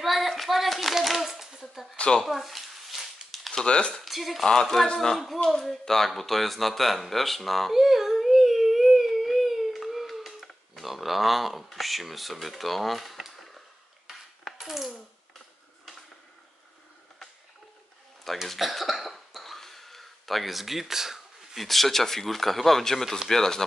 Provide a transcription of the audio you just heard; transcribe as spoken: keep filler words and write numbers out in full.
Patrz, jakie dziadostwo, tata. Co? Patrz. Co to jest? Tak A, to jest na głowy. Tak, bo to jest na ten, wiesz, na... Dobra, opuścimy sobie to. Tak jest git. Tak jest git. I trzecia figurka. Chyba będziemy to zbierać na